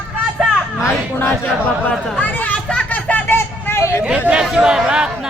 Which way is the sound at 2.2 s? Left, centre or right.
Left.